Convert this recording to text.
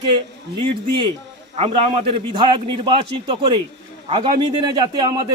Lead দিয়ে আমরা আমাদের বিধায়ক নির্বাচিত করে আগামী দিনে যাতে আমাদের।